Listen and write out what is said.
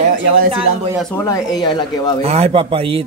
Ya va deshilando ella sola, ella es la que va a ver. Ay, papayito.